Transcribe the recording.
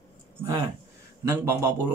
បាទនឹងបងប្អូន។